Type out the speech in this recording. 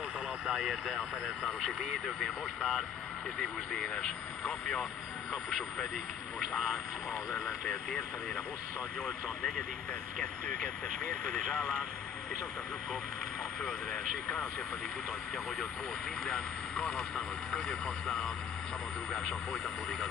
A labdáért, de a ferencvárosi védőknél most már, és Dibusz Dénes kapja, kapusunk pedig most át az ellenfél térfelére hosszan, 84. perc, 2-2-es mérkőzés állás, és aztán Zubkov a földre esik, Karaszja pedig mutatja, hogy ott volt minden, karhasználat, könyök használat, szabadrúgással folytatódik az.